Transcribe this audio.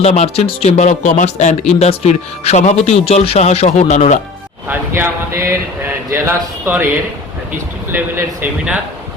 Merchants Chamber of Commerce and ইন্ডাস্ট্রির সভাপতি উজ্জ্বল সাহা সহ অন্যান্যরা। আজকে আমাদের জেলা স্তরের ডিস্ট্রিক্ট লেভেলের সেমিনার।